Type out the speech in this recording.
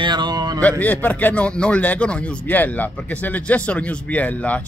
Perché non leggono News Biella, perché se leggessero News Biella.